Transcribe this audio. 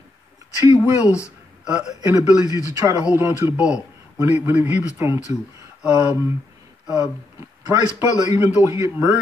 T. Will's inability to try to hold on to the ball when he was thrown to. Brice Butler, even though he emerged.